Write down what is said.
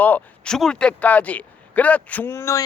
죽을 때까지. 그래서 죽는.